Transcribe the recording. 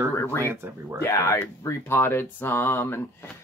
Plants everywhere. Yeah, I repotted some, and